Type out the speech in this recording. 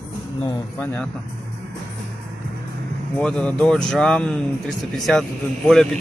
Ну, понятно. Вот это Dodge Ram 350, более.